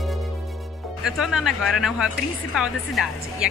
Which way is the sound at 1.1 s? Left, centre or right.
Centre.